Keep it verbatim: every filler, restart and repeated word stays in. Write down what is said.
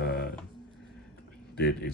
Uh, did.